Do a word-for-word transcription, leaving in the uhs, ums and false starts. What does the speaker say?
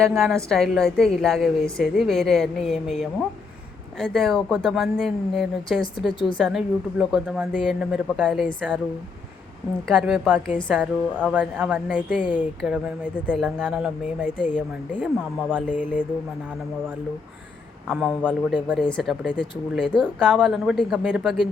తెలంగాణ స్టైల్లో అయితే ఇలాగే వేసేది, వేరే అన్నీ ఏమి వేయము. అయితే కొంతమంది నేను చేస్తుంటే చూశాను యూట్యూబ్లో, కొంతమంది ఎండుమిరపకాయలు వేసారు, కరివేపాకు వేసారు. అవన్నీ అవన్నీ అయితే ఇక్కడ మేమైతే తెలంగాణలో మేమైతే వేయమండి. మా అమ్మ వాళ్ళు వేయలేదు, మా నాన్నమ్మ వాళ్ళు, అమ్మమ్మ వాళ్ళు కూడా ఎవరు వేసేటప్పుడు అయితే చూడలేదు. కావాలనుకుంటే ఇంకా మిరప గింజ.